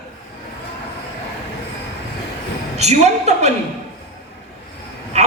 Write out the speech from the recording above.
जिवंतपणी.